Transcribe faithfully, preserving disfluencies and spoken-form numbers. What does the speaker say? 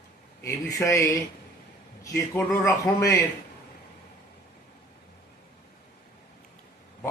এ বিষয়ে যে কোনো রকমের।